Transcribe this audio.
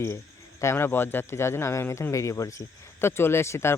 বিয়ে। তাই আমরা বরযাত্রী যাওয়ার জন্য আমি আর মিথুন বেরিয়ে পড়েছি। তো চলে এসেছি। তার।